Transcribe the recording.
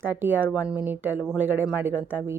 30 R 1 ಮಿನಿಟಲ್ಲಿ ಒಳಗಡೆ ಮಾಡಿರೋಂಥ.